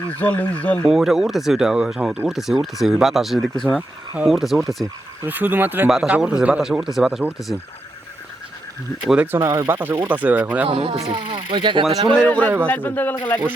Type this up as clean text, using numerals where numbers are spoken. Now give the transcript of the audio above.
জল, ওই জল। ও ওটা উড়তেছে, ওইটা সম্ভবত উড়তেছে, উড়তেছে, ওই বাতাস দেখতেছো না, উড়তেছে, উড়তেছে। শুধুমাত্র বাতাসে উড়তেছে, বাতাসে উড়তেছে, বাতাসে উড়তেছে। ও দেখছো না, ওই বাতাসে উড়তেছে, এখন এখন উড়তেছে। ও মানে শূন্যের উপরে ভাসতেছে। ও।